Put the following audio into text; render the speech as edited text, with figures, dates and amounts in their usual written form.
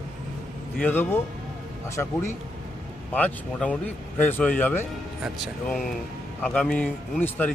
দিয়ে দেবো। আশা করি মাছ মোটামুটি ফ্রেশ হয়ে যাবে। আচ্ছা। এবং আগামী 19 তারিখ।